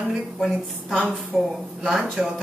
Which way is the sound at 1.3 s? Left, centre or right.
Centre.